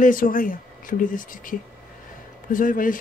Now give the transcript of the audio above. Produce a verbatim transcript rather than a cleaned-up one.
Les oreilles, hein, je voulais expliquer. Pour les oreilles, vous voyez,